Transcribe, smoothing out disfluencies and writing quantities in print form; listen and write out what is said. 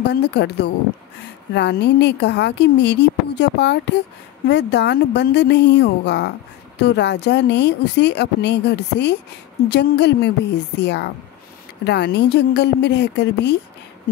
बंद कर दो। रानी ने कहा कि मेरी पूजा पाठ व दान बंद नहीं होगा। तो राजा ने उसे अपने घर से जंगल में भेज दिया। रानी जंगल में रहकर भी।